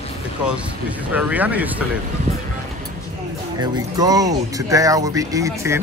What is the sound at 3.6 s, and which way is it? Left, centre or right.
Speech, centre.